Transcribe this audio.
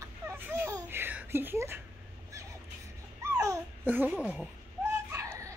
Yeah. Oh.